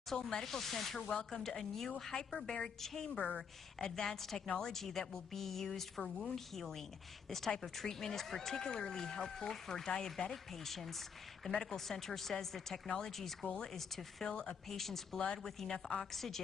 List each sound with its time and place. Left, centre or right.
0.1 s a woman's voice: centre
15.1 s a woman's voice: centre
15.4 s speech: centre